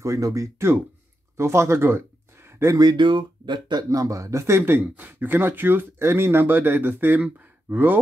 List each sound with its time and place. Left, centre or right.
0.0 s speech: right
3.0 s speech: right
3.9 s speech: right